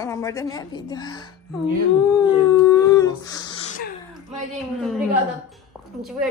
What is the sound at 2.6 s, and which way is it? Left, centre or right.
Humming, centre.